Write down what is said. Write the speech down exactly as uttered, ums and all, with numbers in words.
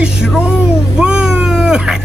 Rover.